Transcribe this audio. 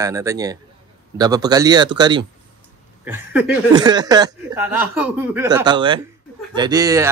Nak tanya. Dah berapa kali lah tukar rim? Tak tahu. Tak tahu eh. Jadi.